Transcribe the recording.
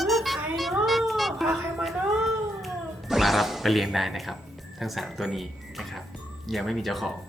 ใครเนาะพาใครมาเนาะ มารับไปเลี้ยงได้นะครับ ทั้ง 3 ตัวนี้นะครับ ยังไม่มีเจ้าของ